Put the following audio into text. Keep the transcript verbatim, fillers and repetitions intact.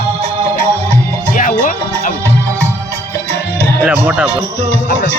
એ આવો આવો. એટલે મોટા. આપણે.